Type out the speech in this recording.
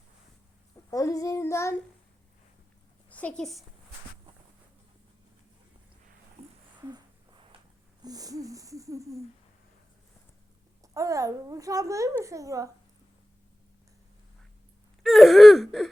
10 üzerinden 8. Evet, sen böyle mi seviyor?